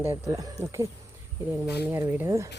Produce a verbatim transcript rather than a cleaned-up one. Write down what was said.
அந்த இடத்துல. ஓகே, இது எங்கள் மாமியார் வீடு.